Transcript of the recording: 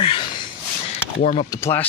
Warm up the plastic.